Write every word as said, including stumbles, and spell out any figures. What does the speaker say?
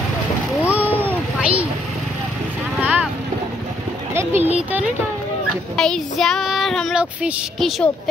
ओ भाई साहब, अरे बिल्ली तो नहीं। गाइस यार हम लोग फिश की शॉप पे।